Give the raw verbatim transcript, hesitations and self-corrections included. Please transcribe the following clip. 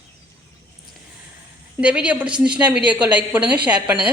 இந்த வீடியோ பிடிச்சிருந்துச்சுன்னா வீடியோக்கு லைக் போடுங்க, ஷேர் பண்ணுங்கள்.